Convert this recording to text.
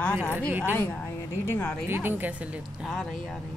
आ रहा, अभी आएगा, आएगा, रीडिंग आ रही है। रीडिंग कैसे लेते हैं? आ रही, आ रही।